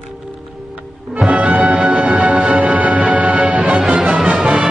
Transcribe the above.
(no speech)